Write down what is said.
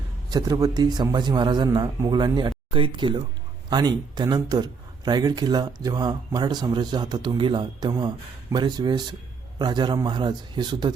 छत्रपती संभाजी महाराजांना मुघलांनी कैद केलं आणि त्यानंतर रायगड किल्ला जेव्हा मराठा साम्राज्याच्या हातातून गेला, तेव्हा बरेच वेळेस राजाराम महाराज हे सुद्धा.